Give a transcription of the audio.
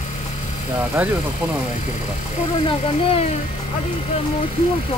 いや、大丈夫ですか、コロナの影響とかって。コロナがね、あれがもうすごい。